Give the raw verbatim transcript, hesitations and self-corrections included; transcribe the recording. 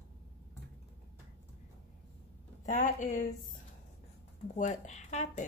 That is what happened.